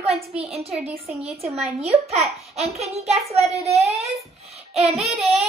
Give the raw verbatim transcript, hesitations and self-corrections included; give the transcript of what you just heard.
Going to be introducing you to my new pet, and can you guess what it is? And it